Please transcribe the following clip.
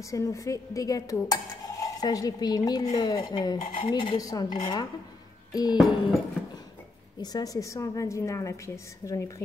Ça nous fait des gâteaux. Ça, je l'ai payé 1200 dinars. Et ça, c'est 120 dinars la pièce. J'en ai pris.